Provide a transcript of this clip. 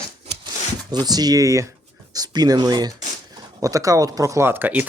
З оцієї спіненої. Отака от прокладка. І